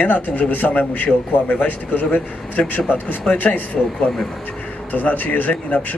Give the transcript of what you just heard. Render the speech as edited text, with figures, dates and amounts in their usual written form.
Nie na tym, żeby samemu się okłamywać, tylko żeby w tym przypadku społeczeństwo okłamywać. To znaczy, jeżeli na przykład